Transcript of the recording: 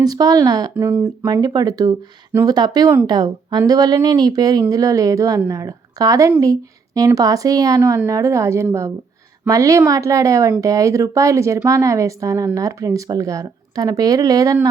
Principal మండిపడుతూ, నువ్వు తప్పి ఉంటావు, అందువల్లనే నీ పేరు ఇందులో లేదు అన్నాడు. కాదండి, నేను పాసయ్యాను అన్నాడు రాజన్ బాబు. మళ్ళీ మాట్లాడావంటే 5 రూపాయలు జరిమానా వేస్తాను అన్నారు ప్రిన్సిపల్ గారు. తన పేరు లేదన్న.